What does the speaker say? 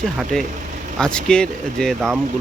হাটে আজকের যে দামগুলো।